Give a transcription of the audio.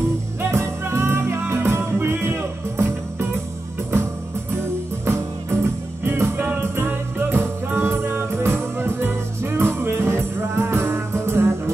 Let me drive your automobile. You got a nice looking car now, baby, but there's too many drivers at the